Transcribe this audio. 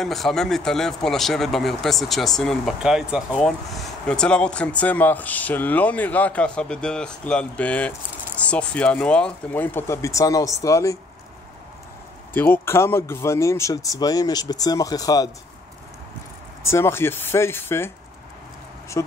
מחמם לי את הלב פה לשבת במרפסת שעשינו בקיץ האחרון. אני רוצה להראות לכם צמח שלא נראה ככה בדרך כלל בסוף ינואר. אתם רואים פה את הביצן האוסטרלי? תראו כמה גוונים של צבעים יש בצמח אחד. צמח יפהפה, פשוט.